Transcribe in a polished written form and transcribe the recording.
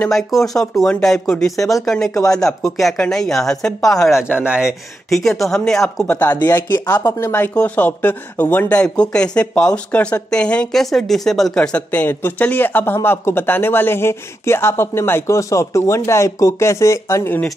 Microsoft one drive को disable करने के बाद आपको क्या करना है, यहाँ से बाहर आ जाना है। ठीक है, तो हमने आपको बता दिया कि आप अपने Microsoft one drive को कैसे पॉज कर सकते हैं, कैसे डिसेबल कर सकते हैं। तो चलिए अब हम आपको बताने वाले हैं कि आप अपने Microsoft one drive को कैसे अनइंस्टॉल।